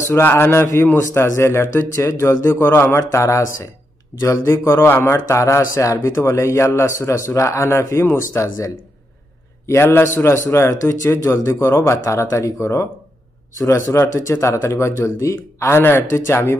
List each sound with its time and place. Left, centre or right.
0.0 s speech: left
3.0 s a man's voice: left